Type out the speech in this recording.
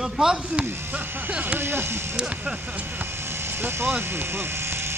Popsy! Ja. Der står han sgu.